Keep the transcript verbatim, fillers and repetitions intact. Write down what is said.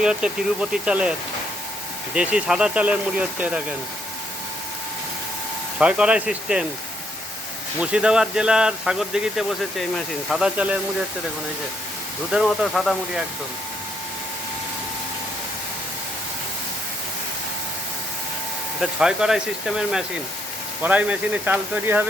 হচ্ছে তিরুপতি চালের দেশি সাদা চালের মুড়ি হচ্ছে, দেখেন ছয় কড়াই সিস্টেম। মুর্শিদাবাদ জেলার সাগরদিঘিতে বসেছে এই মেশিন। সাদা চালের মুড়ি হচ্ছে, দেখুন এই যে দুধের মতো সাদা মুড়ি একদম। এটা ছয় কড়াই সিস্টেমের মেশিন, কড়াই মেশিনে চাল তৈরি হবে।